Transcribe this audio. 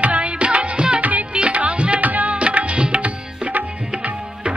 ज्वाइँ भन्न त्यति पाउँदैन।